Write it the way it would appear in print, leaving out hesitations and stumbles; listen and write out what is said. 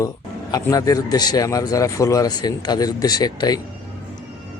আপনাদের উদ্দেশ্যে, আমার যারা ফলোয়ার আছেন তাদের উদ্দেশ্যে একটাই।